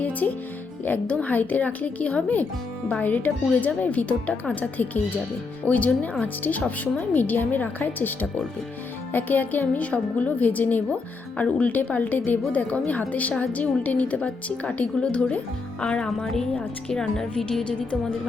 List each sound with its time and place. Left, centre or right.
0.0 s a woman's voice: left; by 17.6 s centre